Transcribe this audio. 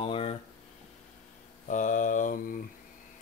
Um,